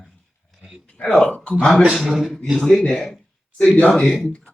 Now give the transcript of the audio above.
အဲ့တော့ငါပဲဒီစိတ်နဲ့စိတ်ပြောင်းရင်။